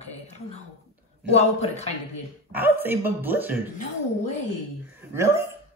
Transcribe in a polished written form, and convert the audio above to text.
Okay, I don't know. Well, I would put it kind of good. I would say above Blizzard. No way. Really?